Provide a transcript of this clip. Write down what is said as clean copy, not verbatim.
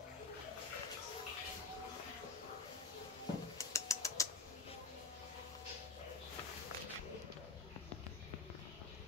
(no speech)